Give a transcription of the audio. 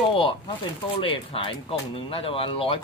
โซ่ถ้าเป็นโซ่เลสขายกล่องหนึ่งน่าจะประมาณ100